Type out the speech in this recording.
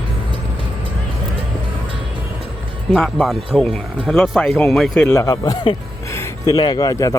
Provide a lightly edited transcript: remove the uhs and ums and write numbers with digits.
ณบ้านทุ่งรถไฟคงไม่ขึ้นแล้วครับ ที่แรกว่าจะ